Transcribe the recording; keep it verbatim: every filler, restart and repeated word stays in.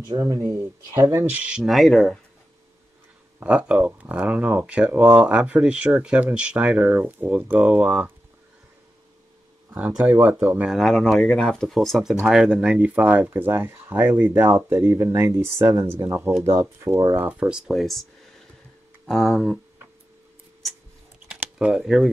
Germany, Kevin Schneider. Uh-oh, I don't know. Ke- well, I'm pretty sure Kevin Schneider will go. Uh, I'll tell you what, though, man, I don't know. You're gonna have to pull something higher than ninety-five because I highly doubt that even ninety-seven is gonna hold up for uh, first place. Um, but here we go.